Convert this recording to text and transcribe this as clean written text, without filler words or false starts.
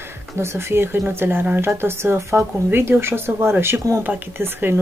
Când o să fie hăinuțele aranjate, o să fac un video și o să vă arăt și cum împachetez hăinuțele.